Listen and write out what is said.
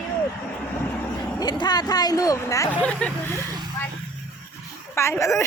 เห็นท่าถ่ายรูปนะ ไป